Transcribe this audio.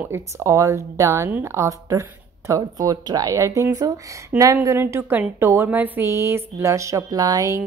It's all done after third, fourth try, I think so. Now I'm going to contour my face, blush applying.